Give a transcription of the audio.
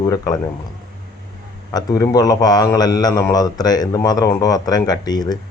ദൂരെ കളഞ്ഞു നമ്മൾ. ആ തുരുമ്പുള്ള ഭാഗങ്ങളെല്ലാം നമ്മളതത്ര എന്തുമാത്രം ഉണ്ടോ അത്രയും കട്ട് ചെയ്ത്.